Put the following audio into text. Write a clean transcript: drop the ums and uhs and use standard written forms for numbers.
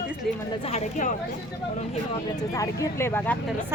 दिसली, म्हणलं झाड घ्यावं म्हणून हे मोगऱ्याचं झाड घेतलंय बघा. तर.